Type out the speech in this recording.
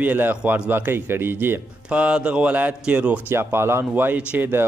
یې له خوارځواکۍ کړېږي. په دغه ولایت کې روغتیا پالان وايي چې د.